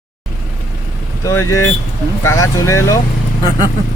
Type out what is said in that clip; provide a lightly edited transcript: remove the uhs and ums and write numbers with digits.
তো এই যে কাকা চলে এলো।